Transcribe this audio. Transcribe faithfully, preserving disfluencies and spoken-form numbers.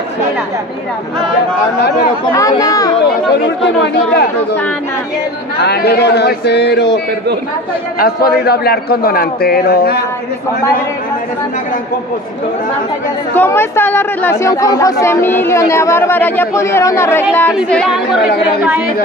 Mira, mira, mira. Ana, pero ¿cómo Ana, por último, Anita. Ana, de Don Antero. Perdón. ¿Has podido hablar con Don Antero? Ana, eres una, Ana, eres una gran compositora. ¿Cómo está la relación con José Emilio, Ana Bárbara? ¿Ya pudieron arreglarse?